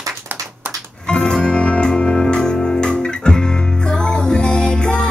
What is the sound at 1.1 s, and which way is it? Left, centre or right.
Music, centre.